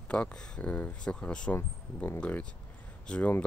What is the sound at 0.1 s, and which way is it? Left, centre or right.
Speech, centre.